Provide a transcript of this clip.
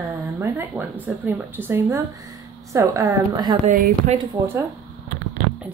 And my night ones. They're pretty much the same though. So I have a pint of water.